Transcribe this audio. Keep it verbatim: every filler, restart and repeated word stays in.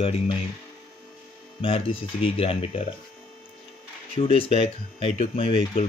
Regarding my Maruti Suzuki Grand Vitara. Few days back, I took my vehicle.